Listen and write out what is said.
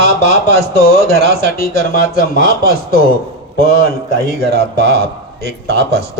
हा बाप असतो, घरासाठी कर्माचं माप असतो, पण काही घरात बाप एक ताप असतो.